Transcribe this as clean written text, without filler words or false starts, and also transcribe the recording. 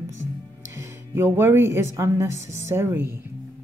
Your worry is unnecessary.